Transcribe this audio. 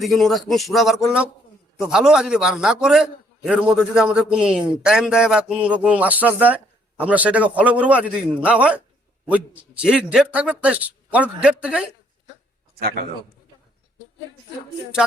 দিকে ওরা কোনো সুরা বার করলেও তো ভালো, আর যদি বার না করে, এর মধ্যে যদি আমাদের কোনো টাইম দেয় বা কোনো রকম আশ্বাস দেয়, আমরা সেটাকে ফলো করবো। আর যদি না হয়, ওই যেই ডেট থাকবে তাই পরের ডেট থেকেই।